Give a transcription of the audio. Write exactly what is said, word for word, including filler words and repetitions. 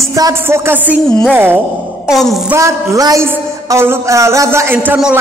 Start focusing more on that life or uh, rather eternal.